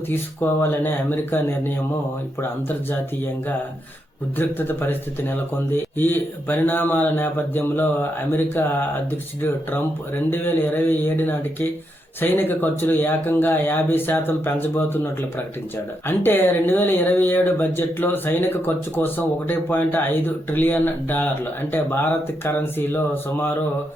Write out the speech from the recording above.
తీసుకోవాలనే అమెరికా నిర్ణయము ఇప్పుడు అంతర్జాతీయంగా ఉద్రిక్తత పరిస్థితి నెలకొంది. ఈ పరిణామాల నేపథ్యంలో అమెరికా అధ్యక్షుడు ట్రంప్ 2027 నాటికి సైనిక ఖర్చులు ఏకంగా 50% పెంచబోతున్నట్లు ప్రకటించాడు. అంటే 2027 బడ్జెట్లో సైనిక ఖర్చు కోసం 1.5 ట్రిలియన్ డాలర్లు, అంటే భారత్ కరెన్సీలో సుమారు